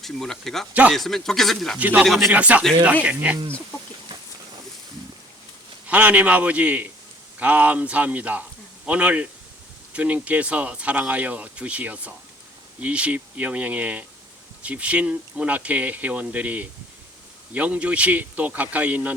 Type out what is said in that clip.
신문학회가 자, 됐으면 좋겠습니다. 기도하고 내려갑시다. 기도할게. 예. 하나님 아버지 감사합니다. 오늘 주님께서 사랑하여 주시어서 20여 명의 집신문학회 회원들이 영주시 또 가까이 있는